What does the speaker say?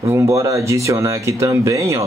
Vambora adicionar aqui também, ó.